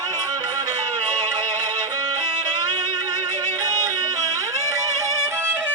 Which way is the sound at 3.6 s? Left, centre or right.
Right.